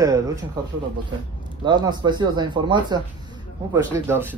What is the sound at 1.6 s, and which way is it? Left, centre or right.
Speech, centre.